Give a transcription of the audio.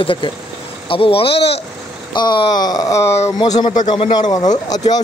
ഇതൊക്കെ. അപ്പോൾ വളരെ മോശപ്പെട്ട കമൻറ്റാണ് വന്നത്. അത്യാവശ്യം.